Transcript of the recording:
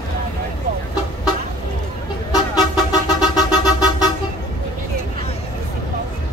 (no speech)